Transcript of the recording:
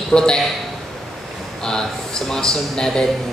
Protect sa mga sunod natin.